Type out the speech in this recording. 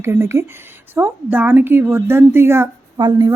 2కి. సో దానికి వర్ధంతిగా వాళ్ళ.